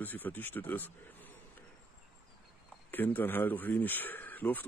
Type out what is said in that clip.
Bisschen verdichtet ist, kennt dann halt auch wenig Luft.